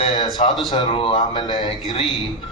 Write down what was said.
ಸಾಧು ಸರು, ಆಮೇಲೆ ಗಿರಿ.